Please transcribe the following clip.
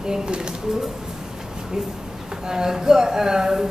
Came to the school with got.